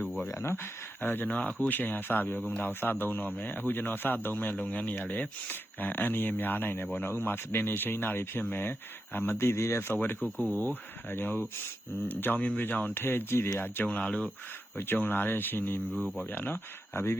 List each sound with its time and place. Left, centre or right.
0.3 s speech: left
1.0 s speech: left
1.3 s speech: left
4.7 s speech: left
5.5 s speech: left
9.4 s speech: left
10.0 s speech: left
12.9 s speech: left
13.8 s speech: left
14.8 s speech: left